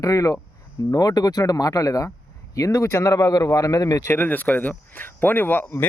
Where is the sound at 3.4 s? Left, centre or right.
Left.